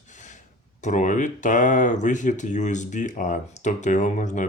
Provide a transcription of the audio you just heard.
Провід та вихід USB-A, тобто його можна.